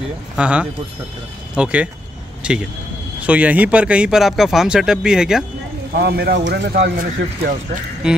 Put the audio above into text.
हाँ हाँ, ओके ठीक है। सो यहीं पर कहीं पर आपका फार्म सेटअप भी है क्या? हाँ, मेरा उरण में था, मैंने शिफ्ट किया उसको।